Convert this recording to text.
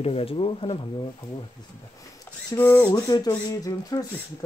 그려가지고 하는 방법을 갖고 있습니다. 지금 오른쪽 쪽이 지금 틀을 수 있으니까.